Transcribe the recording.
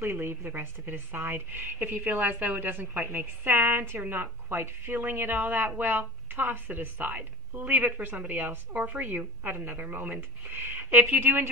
Leave the rest of it aside. If you feel as though it doesn't quite make sense, you're not quite feeling it all that well, toss it aside. Leave it for somebody else or for you at another moment. If you do enjoy